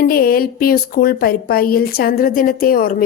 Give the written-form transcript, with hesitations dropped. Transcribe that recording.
ALP school പരിപ്പായിയിൽ ചന്ദ്രദിനത്തെ.